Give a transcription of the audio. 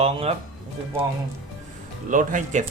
องครับคูปอง ลดให้